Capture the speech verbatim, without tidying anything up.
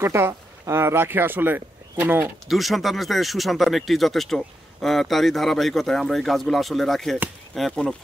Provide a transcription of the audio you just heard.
কটা রাখে আসলে কোনো দুঃসন্তানের থেকে সুসন্তান একটি যথেষ্ট, তারই ধারাবাহিকতায় আমরা এই গাছগুলো আসলে রাখে কোনো।